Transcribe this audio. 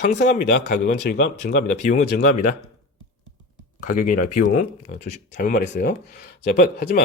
상승합니다. 가격은 증가합니다. 비용은 증가합니다. 가격이 아니라 비용. 잘못 말했어요. 자, but 하지만.